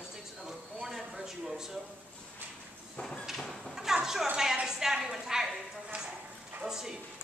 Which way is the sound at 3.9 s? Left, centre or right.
Centre.